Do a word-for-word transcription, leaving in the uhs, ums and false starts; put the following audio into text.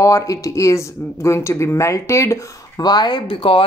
Or it is going to be melted. Why? Because